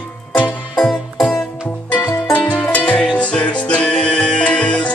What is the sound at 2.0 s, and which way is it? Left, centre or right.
Music, left.